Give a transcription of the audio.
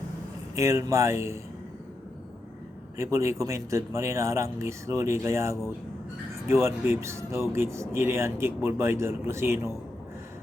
Elmay, Triple E Commented, Marina Arangis, Rolly Gayago, Joan Bibbs, No Gits, Jillian, Jake Bullbider, Lucino.